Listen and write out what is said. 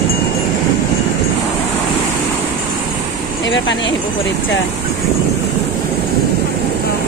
এইবাৰ পানী আহিব ভৰিত চা।